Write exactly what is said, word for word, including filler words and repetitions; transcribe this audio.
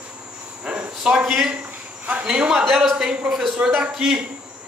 Né? Só que nenhuma delas tem professor daqui.